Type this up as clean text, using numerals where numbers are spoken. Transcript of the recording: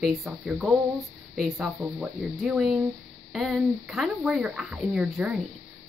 Based off your goals, based off of what you're doing, and kind of where you're at in your journey.